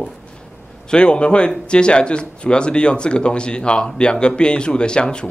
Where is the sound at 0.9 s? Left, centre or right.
Centre.